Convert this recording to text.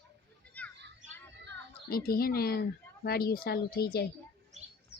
અહીંથી હે ને વાડિયું ચાલુ થઈ જાય.